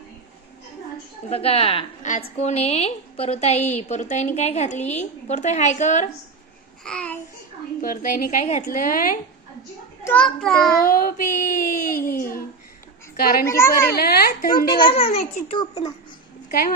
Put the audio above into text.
बघा आज कोण आहे? परुताई. परुताईने काय घातली? परुताई हाय कर. हाय. परुताईने काय घातलंय? टोपी. कारण की परीला थंडी टोपी. काय?